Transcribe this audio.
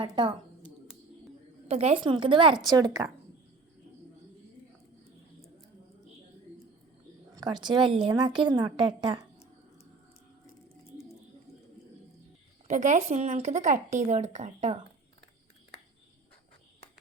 കേട്ടോ. ഇപ്പോൾ ഗൈസ്, നമുക്കിത് വരച്ചു കൊടുക്കാം. കുറച്ച് വലിയ നാക്കിരുന്നോട്ടെ കേട്ടോ. ഇപ്പോൾ ഗൈസ്, ഇനി നമുക്കിത് കട്ട് ചെയ്ത് കൊടുക്കാം കേട്ടോ.